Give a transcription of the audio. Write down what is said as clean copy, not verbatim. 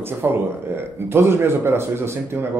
Você falou, em todas as minhas operações eu sempre tenho um negócio.